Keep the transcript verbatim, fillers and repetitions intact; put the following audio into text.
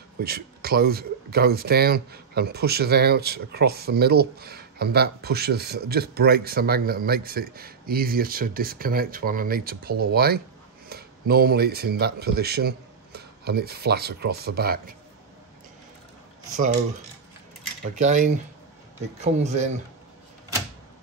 which close, goes down and pushes out across the middle, and that pushes, just breaks the magnet and makes it easier to disconnect when I need to pull away. Normally it's in that position and it's flat across the back. So again, it comes in.